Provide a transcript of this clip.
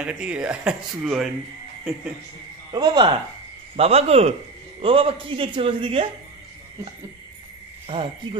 কান্নাকাটি শুরু হয়নি। ও বাবা, বাবা গো, ও বাবা, কি দেখছো গো সেদিকে? হ্যাঁ, কি?